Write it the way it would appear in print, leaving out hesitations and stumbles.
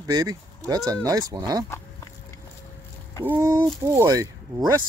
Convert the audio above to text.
Baby. That's a nice one, huh? Ooh, boy.